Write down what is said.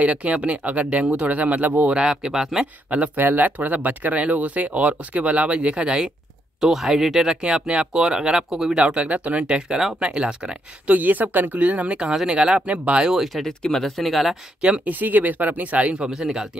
रखें अपने, अगर डेंगू थोड़ा सा मतलब वो हो रहा है आपके पास में, मतलब फैल रहा है, थोड़ा सा बच कर रहे हैं लोगों से। और उसके अलावा देखा जाए तो हाइड्रेटेड रखें अपने आप को, और अगर आपको कोई भी डाउट लग रहा है तुरंत टेस्ट कराएं, अपना इलाज कराएं। तो ये सब कंक्लूजन हमने कहाँ से निकाला, अपने बायो स्टैटिस्टिक्स की मदद से निकाला कि हम इसी के बेस पर अपनी सारी इन्फॉर्मेशन निकालते हैं।